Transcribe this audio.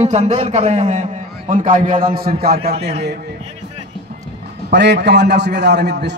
चंदेल कर रहे हैं, उनका अभिवादन स्वीकार करते हुए परेड कमांडर सूबेदार अमित।